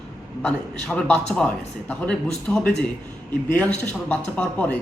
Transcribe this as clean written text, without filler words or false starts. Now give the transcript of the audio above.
মানে সাপের বাচ্চা পাওয়া গেছে। তাহলে বুঝতে হবে যে এই 42টা সাপের বাচ্চা পাওয়ার পরে।